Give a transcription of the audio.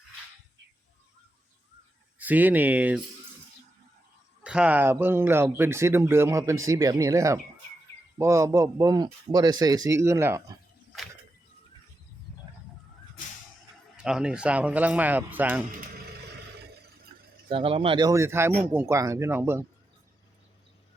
สีนี่ ถ้าเบิ่งแล้วเป็นสีเดิมๆครับ เป็นสีแบบนี้เลยครับ บ่ได้ใส่สีอื่นแล้ว เอานี่ช่างเพิ่นกำลังมาครับ ช่างกำลังมา เดี๋ยวผมจะถ่ายมุมกว้างๆให้พี่น้องเบิ่ง